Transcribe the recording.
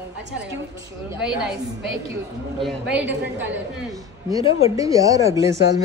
अच्छा लगा मेरे को। Very nice, very cute, very different colour. मेरा बर्थडे भी यार अगले साल में।